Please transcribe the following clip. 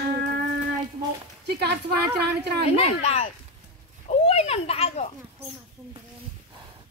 យស្បោជីកើតស្វាច្រើនច្រើនណាស់ ដើកអូយនឹងដើក។